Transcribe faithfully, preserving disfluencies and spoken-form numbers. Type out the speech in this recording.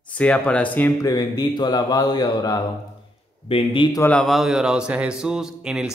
Sea para siempre bendito, alabado y adorado. Bendito, alabado y adorado sea Jesús en el